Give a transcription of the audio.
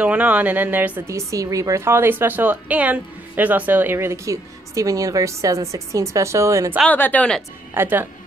Going on, and then there's the DC Rebirth Holiday Special, and there's also a really cute Steven Universe 2016 special, and it's all about donuts. I don't.